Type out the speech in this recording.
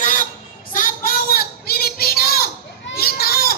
Sa bawat Pilipino dito.